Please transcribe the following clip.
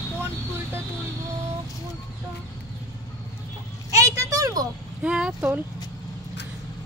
কোন ফুলটা তুলবো? কোনটা? এইটা তুলবো। হ্যাঁ তোল।